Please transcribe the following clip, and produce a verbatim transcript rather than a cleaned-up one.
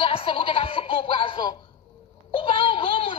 Ou te ka fout mon poison. Ou pa un bon moun.